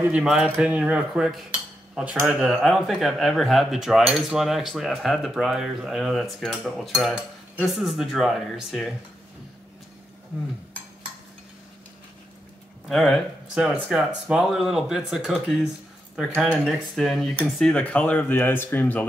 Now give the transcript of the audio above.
Give you my opinion real quick. I'll try the, I don't think I've ever had the Dreyer's one actually. I've had the Breyers, I know that's good, but we'll try. This is the Dreyer's here. All right, so it's got smaller little bits of cookies. They're kind of mixed in. You can see the color of the ice cream's a